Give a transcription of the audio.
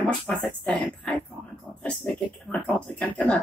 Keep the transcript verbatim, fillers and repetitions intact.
Moi, je pensais que c'était un prêtre qu'on rencontrait, c'était rencontrer quelqu'un dans